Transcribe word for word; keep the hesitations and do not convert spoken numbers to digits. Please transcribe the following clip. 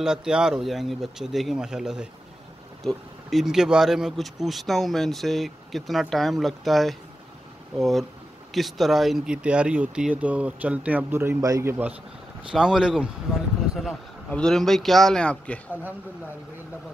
तैयार हो जाएंगे बच्चे, देखिए माशाल्लाह से। तो इनके बारे में कुछ पूछता हूँ मैं इनसे, कितना टाइम लगता है और किस तरह इनकी तैयारी होती है। तो चलते हैं अब्दुल रहीम भाई के पास। अस्सलाम वालेकुम। वालेकुम अस्सलाम। अब्दुल रहीम भाई, क्या हाल है आपके? अल्हम्दुलिल्लाह।